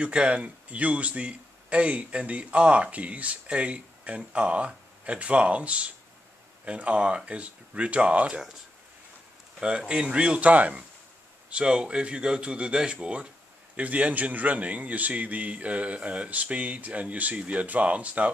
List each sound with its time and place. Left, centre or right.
0.0 s speech: centre
9.6 s speech: centre